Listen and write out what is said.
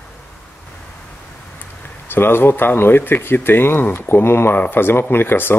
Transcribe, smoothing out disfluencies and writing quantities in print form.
Se nós voltar à noite, aqui tem como fazer uma comunicação.